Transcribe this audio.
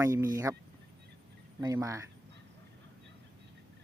ไม่มีครับ ไม่มา